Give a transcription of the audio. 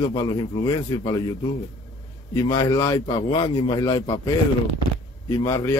Para los influencers, para los youtubers. Y más like para Juan, y más like para Pedro, y más.